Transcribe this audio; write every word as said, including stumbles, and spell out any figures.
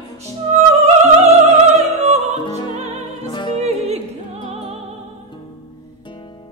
Sure your cares begun.